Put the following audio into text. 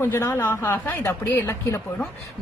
கொஞ்ச நாள் ஆக ஆக இது அப்படியே எல்லாம் கீழே போயிடும்.